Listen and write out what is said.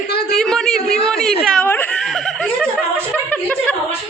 পিমনি পিমনিটা ওর। কি হয়েছে বাবা সোনা, কি হয়েছে বাবা?